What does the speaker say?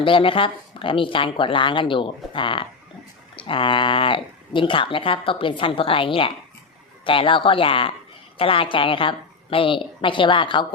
เดิมนะครับก็มีการกวาดล้างกันอยู่ ดินขับนะครับพวกปืนสั้นพวกอะไรนี่แหละ แต่เราก็อย่าชะล่าใจนะครับ ไม่ใช่ว่าเขา